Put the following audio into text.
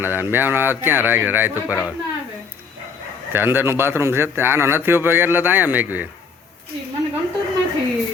મેં ક્યાં રાત ઉપર આવે? ના આવે. તે અંદરનું બાથરૂમ છે તે આનો નથી ઉપયોગ એટલે તો અહીંયા મેકવી. ઈ મને ગમતું જ નથી.